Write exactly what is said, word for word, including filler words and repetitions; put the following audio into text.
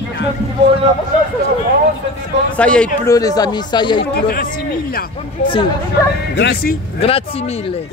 Ça y est, il pleut, les amis, ça y est, il pleut. Grazie mille. Si. Grazie. Grazie mille.